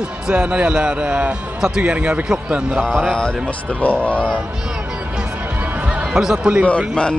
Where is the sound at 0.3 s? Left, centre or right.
Right.